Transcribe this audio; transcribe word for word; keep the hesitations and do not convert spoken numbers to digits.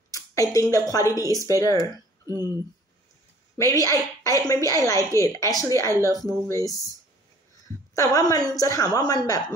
I think the quality is better. Mm. Maybe I I maybe I like it. Actually, I love movies. แต่ว่ามันจะถามว่ามันแบบ